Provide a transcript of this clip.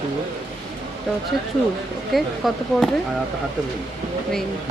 এটা হচ্ছে চুর। ওকে, কত পড়বে? আর আপনার হাতের রিং। রিং।